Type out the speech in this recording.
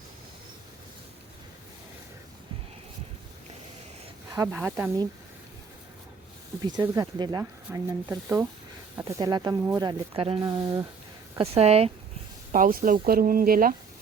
हा भात आम्ही भिजत घातलेला आणि नंतर तो आता त्याला आता मोहर आलेत, कारण कसं आहे, पाऊस लवकर होऊन गेला.